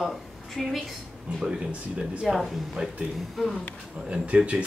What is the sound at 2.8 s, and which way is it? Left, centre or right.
Speech, right.